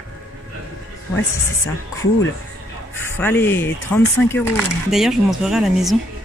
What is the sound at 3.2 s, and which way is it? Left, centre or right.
Speech, centre.